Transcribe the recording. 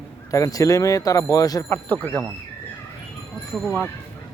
এখন ছেলে মেয়ে তারা বয়সের পার্থক্য কেমন? পার্থক্য।